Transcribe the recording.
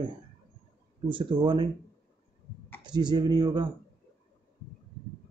2 से तो हुआ नहीं, 3 से भी नहीं होगा।